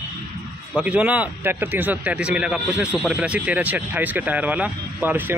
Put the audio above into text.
बाकी जो ना ट्रैक्टर 333 मिलेगा आपको इसमें सुपर प्लस ही 13 6 28 के टायर वाला, पावर।